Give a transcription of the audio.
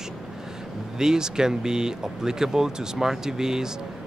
These can be applicable to smart TVs,